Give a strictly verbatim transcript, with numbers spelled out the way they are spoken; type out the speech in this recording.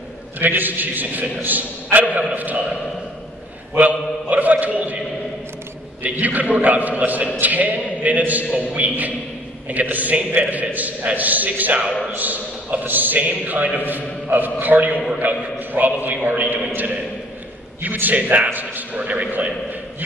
The biggest excuse in fitness: I don't have enough time. Well, what if I told you that you could work out for less than ten minutes a week and get the same benefits as six hours of the same kind of, of cardio workout you're probably already doing today? You would say that's an extraordinary claim.